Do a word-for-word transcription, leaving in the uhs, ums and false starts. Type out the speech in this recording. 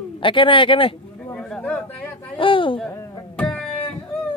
Eh kene, eh kene. Oh.